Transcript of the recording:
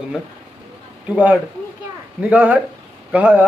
तुमने? क्यों कहा हट? नहीं कहा हट, कहा यार।